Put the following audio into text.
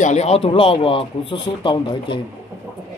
Yam li ob tug loj uas kuv xub xub tau ntawd ces.